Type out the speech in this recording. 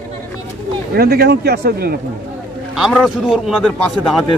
এখান থেকে এখন কি আশ্বাস দিলেন আপনি? আমরা শুধু ওনাদের পাশে দাঁড়াতে।